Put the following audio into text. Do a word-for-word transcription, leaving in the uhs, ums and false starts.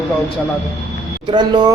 जाऊन चला आता. मित्रांनो.